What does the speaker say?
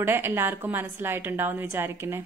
എല്ലാവർക്കും മനസ്സിലായിട്ടുണ്ടാവും എന്ന് വിചാരിക്കണേ.